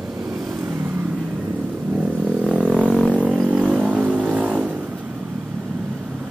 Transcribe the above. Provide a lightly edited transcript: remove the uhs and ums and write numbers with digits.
(no speech)